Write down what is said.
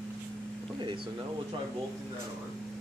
Okay, so now we'll try bolting that on.